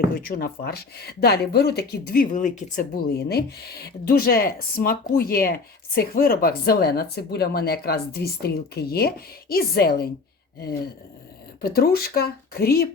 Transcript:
Кручу на фарш. Далі беру такі дві великі цибулини. Дуже смакує в цих виробах зелена цибуля, у мене якраз дві стрілки є. І зелень. Петрушка, кріп.